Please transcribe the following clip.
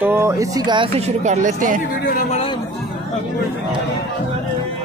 तो इसी गाय से शुरू कर लेते हैं।